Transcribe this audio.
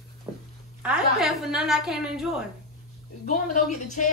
I ain't paying for nothing I can't enjoy. Going to go get the chair.